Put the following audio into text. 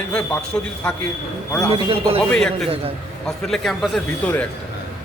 বাক্স যদি থাকে, আতঙ্ক তো হবেই একটা কিছু হসপিটালের ক্যাম্পাসের ভিতরে একটা।